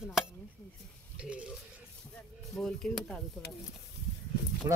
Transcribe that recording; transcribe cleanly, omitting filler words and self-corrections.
ठीक। बोल के भी बता दो थोड़ा सा।